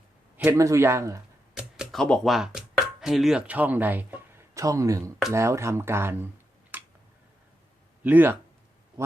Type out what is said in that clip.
เฮ็ดมันสุอยางล่ะ เขาบอกว่าให้เลือกช่องใดช่องหนึ่งแล้วทำการ เลือก